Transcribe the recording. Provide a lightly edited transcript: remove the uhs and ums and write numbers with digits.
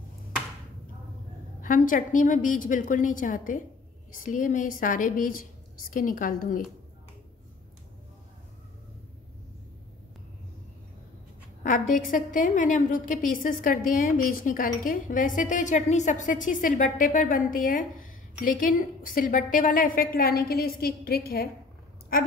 हम चटनी में बीज बिल्कुल नहीं चाहते, इसलिए मैं ये सारे बीज इसके निकाल दूंगी। आप देख सकते हैं मैंने अमरूद के पीसेस कर दिए हैं बीज निकाल के। वैसे तो ये चटनी सबसे अच्छी सिलबट्टे पर बनती है, लेकिन सिलबट्टे वाला इफेक्ट लाने के लिए इसकी एक ट्रिक है। अब